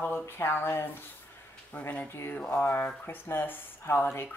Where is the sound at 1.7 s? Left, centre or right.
Left.